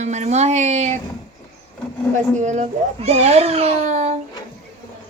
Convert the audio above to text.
અમારે મહેક, પછી ઓલો ધર્મ.